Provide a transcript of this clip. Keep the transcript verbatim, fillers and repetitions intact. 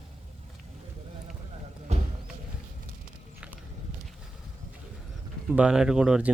Bonnet కూడా original.